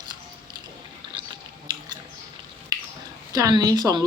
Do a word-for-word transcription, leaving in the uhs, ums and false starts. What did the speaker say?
จานนี้สอง